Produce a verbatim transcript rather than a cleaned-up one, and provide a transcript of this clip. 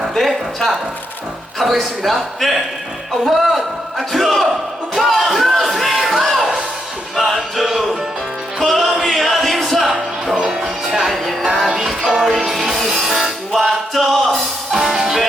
네, 자 가보겠습니다. 네. 아, one, 아, two, one, two, three, four. 만두 콜롬비아 딤섬. 이탈리안 라비올리. What the.